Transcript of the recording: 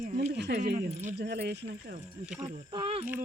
ముందుగా చెయ్యండి, ముజ్జంగా వేసినాక ఇంకా తిరుగుతుంది.